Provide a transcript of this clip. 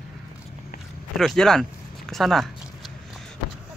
Terus jalan ke sana.